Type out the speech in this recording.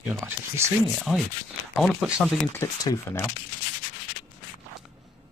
You're not actually seeing it, are you? I want to put something in clip 2 for now.